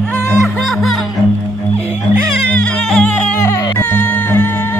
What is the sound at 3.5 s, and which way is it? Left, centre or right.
Music, left.